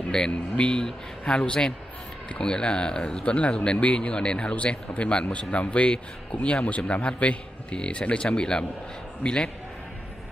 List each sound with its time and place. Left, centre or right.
0.6 s speech: centre